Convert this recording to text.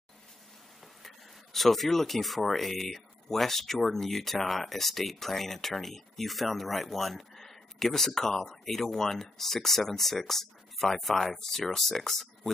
So if you're looking for a West Jordan, Utah estate planning attorney, you found the right one. Give us a call, 801-676-5506. We